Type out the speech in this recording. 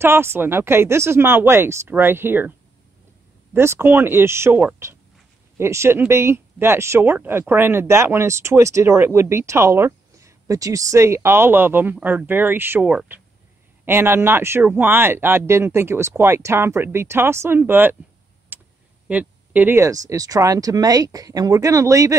Tasseling. Okay, this is my waist right here. This corn is short. It shouldn't be that short. Granted, that one is twisted or it would be taller. But you see, all of them are very short. And I'm not sure why I didn't think it was quite time for it to be tasseling, but it is. It's trying to make, and we're going to leave it.